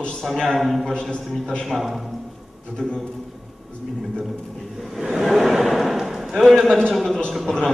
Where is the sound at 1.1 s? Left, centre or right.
Left.